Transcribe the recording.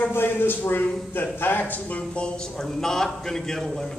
Everybody in this room that tax loopholes are not going to get eliminated.